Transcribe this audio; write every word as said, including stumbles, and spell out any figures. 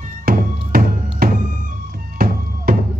(no speech)